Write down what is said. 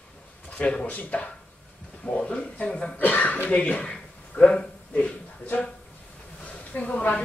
구별해 볼 수 있다. 모든 생성 얘기 그런 얘기입니다. 그렇죠? 생성을.